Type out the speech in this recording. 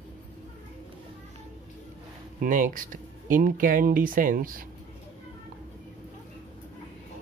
Next, incandescence.